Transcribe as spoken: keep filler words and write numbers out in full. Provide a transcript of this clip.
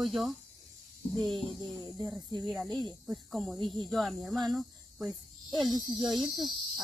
Yo de, de, de recibir a Lidia. Pues como dije yo a mi hermano, pues él decidió irse.